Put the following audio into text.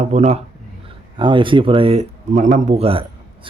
ปู่เนาะ เอา เอฟซีผู้ใดมักนำปู่ก็